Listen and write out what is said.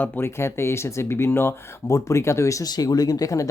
পরীক্ষাতে এসেছে, বিভিন্ন বোর্ড পরীক্ষাতেও এসেছে, সেগুলো কিন্তু এখানে।